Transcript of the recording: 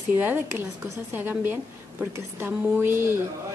De que las cosas se hagan bien, porque está muy.